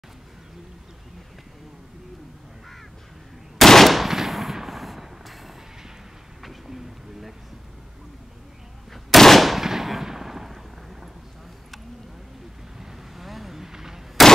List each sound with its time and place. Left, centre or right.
3.5 s firecracker: centre
6.4 s a sound: centre
8.9 s gunshot: centre
12.7 s vehicle: centre